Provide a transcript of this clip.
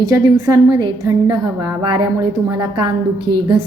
च्या दिवसांमध्ये थंड हवा, वाऱ्यामुळे तुम्हाला कानदुखी, घसा.